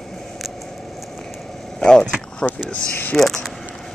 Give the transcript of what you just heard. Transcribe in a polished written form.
Oh, it's crooked as shit.